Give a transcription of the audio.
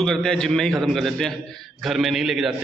करते हैं, जिम में ही ख़त्म कर देते हैं, घर में नहीं लेके जाते।